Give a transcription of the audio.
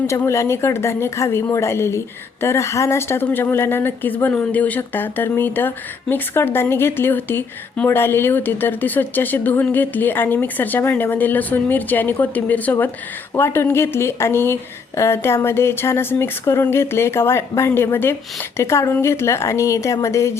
तुमच्या मुलांनी कडधान्य खावी मोड आलेली, तर हा नाश्ता तुमच्या मुलांना नक्कीच बनवून देऊ शकता. तर मी इथं मिक्स कडधान्य घेतली होती, मोड आलेली होती, तर ती स्वच्छ अशी धुवून घेतली आणि मिक्सरच्या भांड्यामध्ये लसूण, मिरची आणि कोथिंबीरसोबत वाटून घेतली आणि त्यामध्ये छान असं मिक्स करून घेतले. एका भांड्यामध्ये ते काढून घेतलं आणि त्यामध्ये.